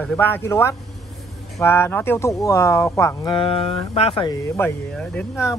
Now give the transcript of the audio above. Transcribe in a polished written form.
7,3 kW và nó tiêu thụ khoảng 3,7 đến.